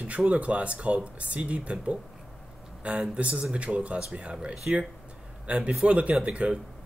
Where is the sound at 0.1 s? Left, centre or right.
Right.